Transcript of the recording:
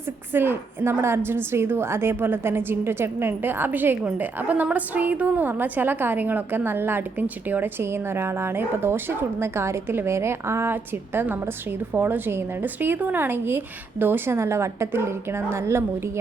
6-ൽ നമ്മുടെ അർജുൻ, ശ്രീതു, അതേപോലെ തന്നെ ജിൻഡോ ചേട്ടനുണ്ട്, അഭിഷേകുണ്ട്. അപ്പോൾ നമ്മുടെ ശ്രീതു എന്ന് പറഞ്ഞാൽ ചില കാര്യങ്ങളൊക്കെ നല്ല അടുക്കും ചിട്ടയോടെ ചെയ്യുന്ന ഒരാളാണ്. ഇപ്പോൾ ദോശ ചുടുന്ന കാര്യത്തിൽ വരെ ആ ചിട്ട നമ്മുടെ ശ്രീതു ഫോളോ ചെയ്യുന്നുണ്ട്. ശ്രീതുവിനാണെങ്കിൽ ദോശ നല്ല വട്ടത്തിലിരിക്കണം, നല്ല മുരിയണം.